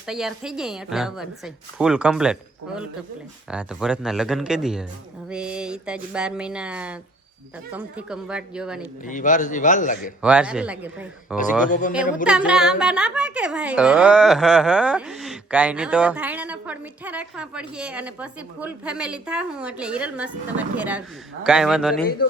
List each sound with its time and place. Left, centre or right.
0.1 s speech: centre
9.0 s a man's voice: left
10.2 s speech: centre